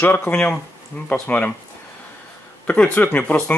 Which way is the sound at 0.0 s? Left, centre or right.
Left.